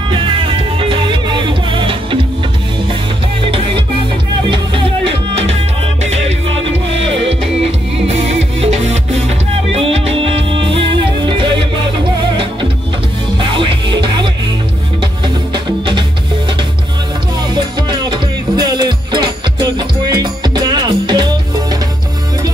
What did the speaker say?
Let me tell you about the world. Ooh, tell you about the world. Farmer Brown can't sell his crop 'cause it's springtime.